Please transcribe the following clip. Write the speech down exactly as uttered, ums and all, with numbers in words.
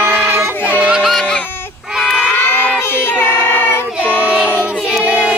Happy birthday.